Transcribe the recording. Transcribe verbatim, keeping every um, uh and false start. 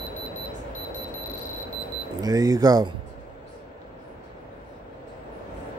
There you go.